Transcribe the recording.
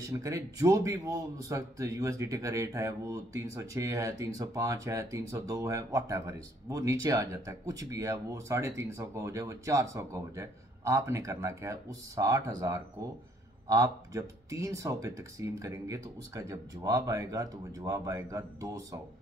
करें, जो भी वो उस वक्त यूएसडीटी का रेट है, वो 306 है, 305 है, 302 है, what ever is, वो नीचे आ जाता है, कुछ भी है, वो 350 का हो जाए, वो 400 का हो जाए, आपने करना क्या है, उस 60,000 को आप जब 300 पे तकसीम करेंगे तो उसका जब जवाब आएगा तो वो जवाब आएगा 200।